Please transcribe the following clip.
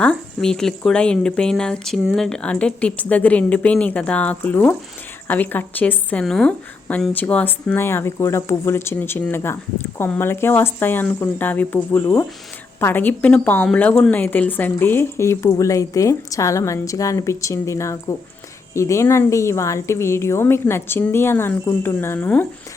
వీటికి కూడా ఎండిపోయిన చిన్న అంటే టిప్స్ దగ్గర ఎండిపోయినాయి కదా ఆకులు, అవి కట్ చేస్తాను. మంచిగా వస్తున్నాయి అవి కూడా పువ్వులు చిన్న చిన్నగా. కొమ్మలకే వస్తాయి అనుకుంటా అవి పువ్వులు. పడగిప్పిన పాములాగా ఉన్నాయి తెలుసండి ఈ పువ్వులైతే. చాలా మంచిగా అనిపించింది నాకు. ఇదేనండి ఇవాల్టి వీడియో, మీకు నచ్చింది అని అనుకుంటున్నాను.